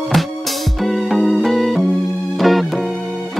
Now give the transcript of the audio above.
(no speech)